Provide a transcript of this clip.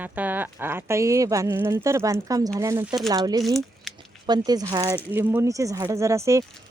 आता हे नंतर बांधकाम झाल्यानंतर लावले मी, पण ते लिंबोणीचे झाडं जरासे.